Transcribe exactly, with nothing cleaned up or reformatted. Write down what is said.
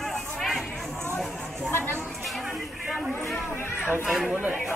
Không, em muốn này.